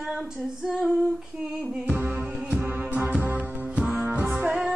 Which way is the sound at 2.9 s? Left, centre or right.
Right.